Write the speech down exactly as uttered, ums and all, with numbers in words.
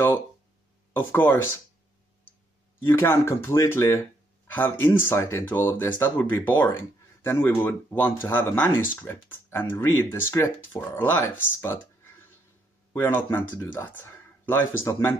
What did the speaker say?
So, of course, you can completely have insight into all of this. That would be boring. Then we would want to have a manuscript and read the script for our lives, but we are not meant to do that. Life is not meant.